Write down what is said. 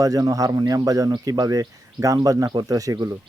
বাজানো, হারমোনিয়াম বাজানো, কিভাবে গান বাজনা করতে হয় সেগুলো।